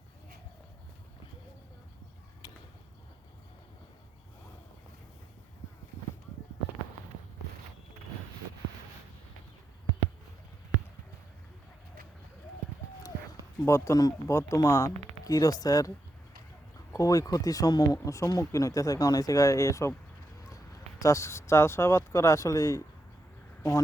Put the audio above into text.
বর্তমান গৃহস্থের খুবই ক্ষতির সম্মুখীন হইতেছে, কারণ এই জায়গায় এসব চাষাবাদ করা আসলেই।